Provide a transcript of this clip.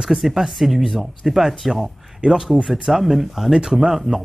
Parce que ce n'est pas séduisant, ce n'est pas attirant. Et lorsque vous faites ça, même à un être humain normal,